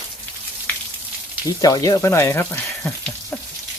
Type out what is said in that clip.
ที่เจาะเยอะไปหน่อยครับ